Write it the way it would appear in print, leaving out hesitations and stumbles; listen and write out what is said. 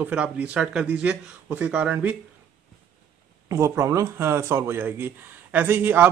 तो फिर आप रीस्टार्ट कर दीजिए, उसके कारण भी वो प्रॉब्लम सॉल्व हो जाएगी। ऐसे ही आप।